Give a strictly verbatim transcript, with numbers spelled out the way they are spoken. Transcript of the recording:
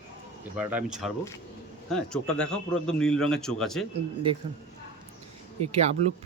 এই পায়রাটা আমি ছাড়বো। হ্যাঁ, চোখটা দেখাও, পুরো একদম নীল রঙের চোখ আছে। দেখুন, একটি আবলুক।